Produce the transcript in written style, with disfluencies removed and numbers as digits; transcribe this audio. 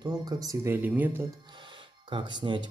Ритуал, как всегда, или метод, как снять.